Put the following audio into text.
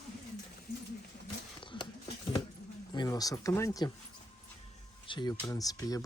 Він в асортименті. Чаю, в принципі, є.